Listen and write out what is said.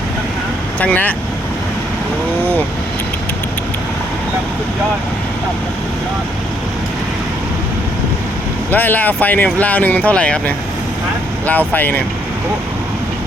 ช่างนะ โอ้ แบบสุดยอดครับตัดแบบสุดยอด แล้วไอ้ราวไฟเนี่ยราวหนึ่งมันเท่าไหร่ครับเนี่ย ฮะ ราวไฟเนี่ย โอ้